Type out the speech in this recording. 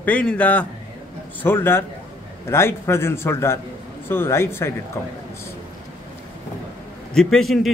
Pain in the shoulder, right frozen shoulder, so right sided complaints. The patient.